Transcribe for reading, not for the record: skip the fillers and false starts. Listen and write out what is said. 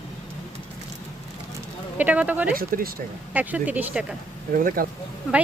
এটা কত করে? 130 টাকা। 130 টাকা। এর মধ্যে ভাই।